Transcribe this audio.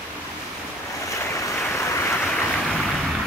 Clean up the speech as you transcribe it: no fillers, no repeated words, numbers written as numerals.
(no speech)